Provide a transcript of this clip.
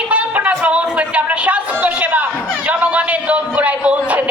পরিকল্পনা গ্রহণ করেছি, আমরা স্বাস্থ্য সেবা জনগণের দোরগোড়ায় পৌঁছে।